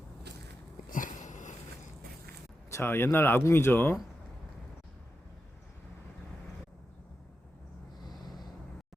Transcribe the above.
자, 옛날 아궁이죠.